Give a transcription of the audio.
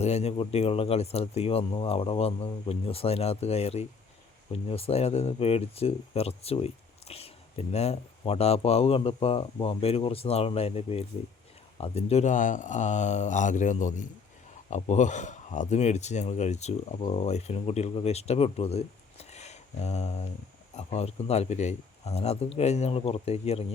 അത് കഴിഞ്ഞ് കുട്ടികളുടെ കളിസ്ഥലത്തേക്ക് വന്നു. അവിടെ വന്ന് കുഞ്ഞൂസ് അതിനകത്ത് കയറി. കുഞ്ഞൂസ് അതിനകത്ത് നിന്ന് പേടിച്ച് വിറച്ച് പോയി. പിന്നെ വടാപാവ് കണ്ടപ്പോൾ ബോംബെയിൽ കുറച്ച് നാളുണ്ടായതിന്റെ പേരിൽ അതിന്റെ ഒരു ആഗ്രഹം തോന്നി. അപ്പോൾ അത് മേടിച്ച് ഞങ്ങൾ കഴിച്ചു. അപ്പോൾ വൈഫിനും കുട്ടികൾക്കൊക്കെ ഇഷ്ടപ്പെട്ടു അത്. അപ്പോൾ അവർക്കും താല്പര്യമായി. അങ്ങനെ അത് കഴിഞ്ഞ് ഞങ്ങൾ പുറത്തേക്ക് ഇറങ്ങി.